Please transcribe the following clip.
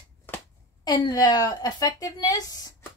And the effectiveness.